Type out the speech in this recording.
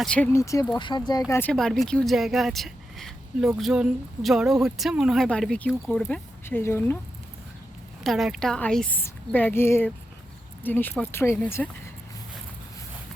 গাছের নিচে বসার জায়গা আছে, বারবিকিউর জায়গা আছে। লোকজন জড়ো হচ্ছে, মনে হয় বারবিকিউ করবে, সেই জন্য তারা একটা আইস ব্যাগে জিনিসপত্র এনেছে।